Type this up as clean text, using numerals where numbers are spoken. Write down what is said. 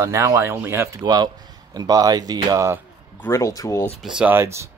Now I only have to go out and buy the griddle tools besides.